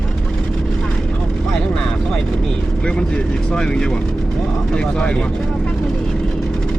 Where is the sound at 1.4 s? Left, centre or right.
Centre.